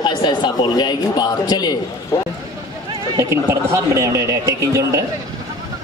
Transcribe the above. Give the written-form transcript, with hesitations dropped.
Aahista Aahista ball जाएगी बाहर। चलिए, लेकिन प्रधान बने अटैकिंग जोन रे।